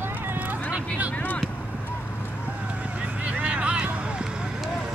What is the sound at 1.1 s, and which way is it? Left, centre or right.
Vehicle, left.